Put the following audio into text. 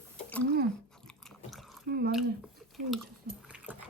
마늘. 미쳤어.